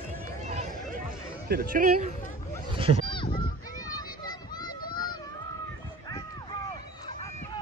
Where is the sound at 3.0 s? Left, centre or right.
Left.